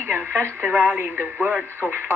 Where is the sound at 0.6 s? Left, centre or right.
Right.